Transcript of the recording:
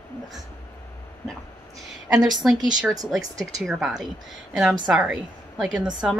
Ugh, no. And they're slinky shirts that like stick to your body. And I'm sorry, like in the summer,